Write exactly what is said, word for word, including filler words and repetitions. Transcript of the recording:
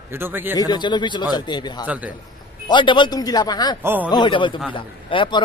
ये टोपे की। चलो फिर चलो चलते हैं फिर। हाँ चलते हैं। और डबल तुम जिला हाँ हो, डबल तुम जिला।